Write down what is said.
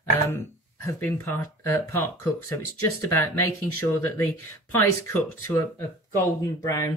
have been part cooked. So it's just about making sure that the pie's cooked to a golden brown.